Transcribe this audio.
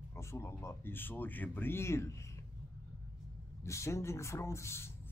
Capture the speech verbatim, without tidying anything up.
Rasulullah, he saw Jibreel descending from.